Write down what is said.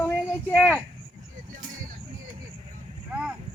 হয়ে গেছে। হ্যাঁ।